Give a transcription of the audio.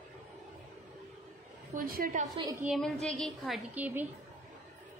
Full shirt आपको एक ये मिल जाएगी खादी की भी।